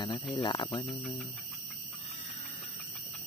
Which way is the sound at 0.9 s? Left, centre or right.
Centre.